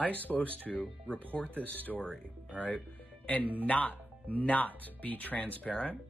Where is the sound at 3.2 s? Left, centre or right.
Left.